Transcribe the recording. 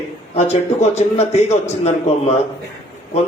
ఆ చెట్టుకు చిన్న తీగ వచ్చిందనుకోమ్మా.